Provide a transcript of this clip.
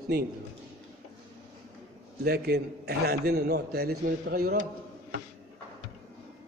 اثنين دلوقتي. لكن إحنا عندنا نوع ثالث من التغيرات.